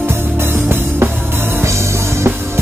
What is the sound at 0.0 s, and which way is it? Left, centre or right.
Music, right.